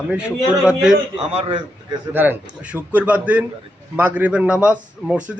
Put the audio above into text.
আমি শুক্রবার দিন মাগরিবের নামাজ মসজিদ।